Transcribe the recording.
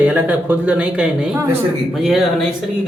याला काय खोदलं नाही, काही नाही. नैसर्गिक. म्हणजे हे नैसर्गिक.